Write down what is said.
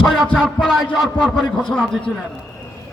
স্বৈরাচার পলায় যাওয়ার পরপরই ঘোষণা দিয়েছিলেন।